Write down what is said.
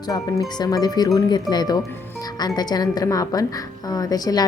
जो आपण मिक्सरमध्ये फिरवून घेतला आहे तो. आणि त्याच्यानंतर मग आपण त्याचे लाडू.